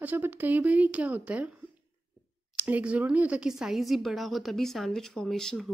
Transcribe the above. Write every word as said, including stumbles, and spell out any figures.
अच्छा, बट कई बार क्या होता है, लाइक ज़रूर नहीं होता कि साइज़ ही बड़ा हो तभी सैंडविच फॉर्मेशन हो।